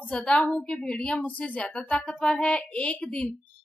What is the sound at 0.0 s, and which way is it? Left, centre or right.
A woman's voice, centre.